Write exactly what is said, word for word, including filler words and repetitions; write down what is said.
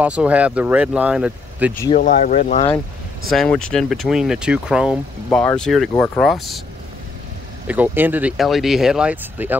Also have the red line, the G L I red line, sandwiched in between the two chrome bars here that go across. They go into the L E D headlights. The